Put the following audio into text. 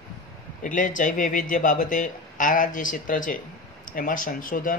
એટલે જૈવ વૈવિધ્ય બાબતે આ જે ક્ષેત્ર છે એમાં સંશોધન.